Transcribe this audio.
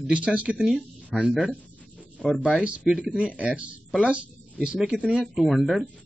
Distance कितनी है 100 और बाई स्पीड कितनी है x, plus इसमें कितनी है 200।